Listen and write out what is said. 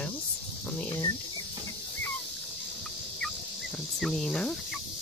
On the end. That's Nina.